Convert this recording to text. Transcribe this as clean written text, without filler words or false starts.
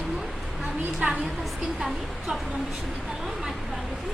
আমি তানিয়া তাসকিন তানি, চট্টগ্রাম বিশ্ববিদ্যালয় মাইক্রোবায়োলজি।